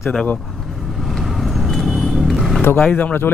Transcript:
দেখো। তো গাইজ আমরা চলে